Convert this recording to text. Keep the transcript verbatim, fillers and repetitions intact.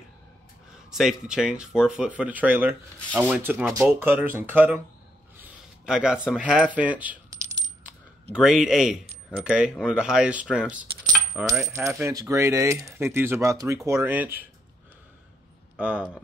Safety chains, four foot for the trailer. I went and took my bolt cutters and cut them. I got some half inch grade A, okay, one of the highest strengths. All right, half inch grade A. I think these are about three quarter inch. Um,